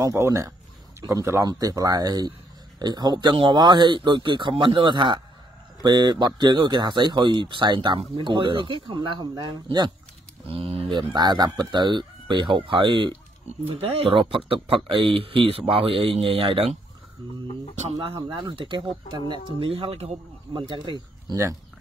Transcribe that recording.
បងប្អូននេះកុំច្រឡំទេសបន្លែហើយហូបចឹងងាប់ហើយដូចគេ comment ទៅថាពេលបត់ជើងគេថាស្អីហុយផ្សែងតាមគូត គេធម្មតាធម្មតា អញ្ចឹងវាមិនដែលតាមពិតទៅពេលហូបហើយ មិនទេ ទៅរកផឹកទឹកផឹកអីហ៊ីស្បោហីអីញ៉ៃញ៉ៃដឹង ធម្មតាធម្មតាដូចតែគេហូបតែអ្នកជំនាញហើយគេហូបមិនអញ្ចឹងទេ អញ្ចឹង។